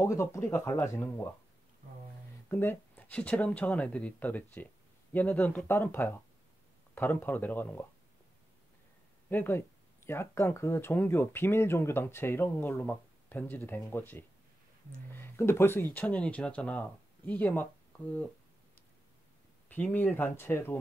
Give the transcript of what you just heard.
거기서 뿌리가 갈라지는 거야. 어, 근데 시체를 훔쳐간 애들이 있다 그랬지. 얘네들은 또 다른 파야. 다른 파로 내려가는 거야. 그러니까 약간 그 종교, 비밀 종교 단체 이런 걸로 막 변질이 된 거지. 근데 벌써 2000년이 지났잖아. 이게 막 그 비밀 단체로.